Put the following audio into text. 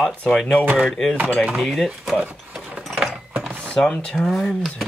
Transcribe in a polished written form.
So I know where it is when I need it, but sometimes